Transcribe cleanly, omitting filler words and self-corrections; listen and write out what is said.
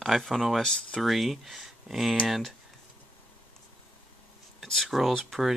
iPhone OS 3, and it scrolls pretty.